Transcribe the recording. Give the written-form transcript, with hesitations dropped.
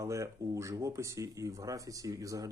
Але у живописі і в графіці, і взагалі.